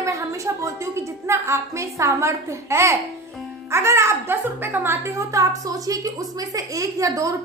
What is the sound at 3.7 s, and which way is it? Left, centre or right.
A woman's voice, right.